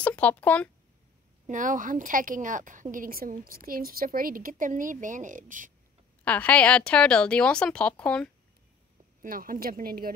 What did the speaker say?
Some popcorn? No, I'm teching up. I'm getting some stuff ready to get them the advantage. Hey, Turtle, do you want some popcorn? No, I'm jumping in to go to.